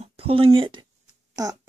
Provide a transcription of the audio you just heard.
pulling it up.